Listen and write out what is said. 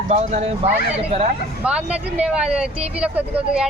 బాగుందని చెప్పారా? బాగుందంటే మేము టీవీలో కొద్ది కొద్దిగా.